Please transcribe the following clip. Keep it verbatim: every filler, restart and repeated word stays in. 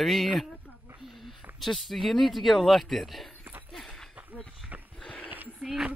I mean, just, you need to get elected. Yeah, which the same.